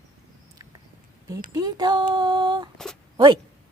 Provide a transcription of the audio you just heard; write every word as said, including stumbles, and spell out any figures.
Pepito! Hoy!